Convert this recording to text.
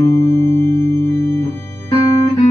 (no speech)